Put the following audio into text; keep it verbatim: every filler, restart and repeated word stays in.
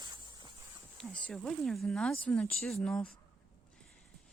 А сьогодні в нас вночі знов.